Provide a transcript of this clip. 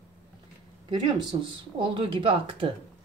Görüyor musunuz? Olduğu gibi aktı.